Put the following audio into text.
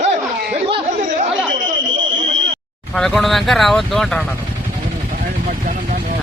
11 దాకా రావద్దు అంటున్నారు.